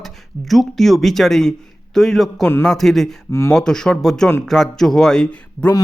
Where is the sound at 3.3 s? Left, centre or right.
Left.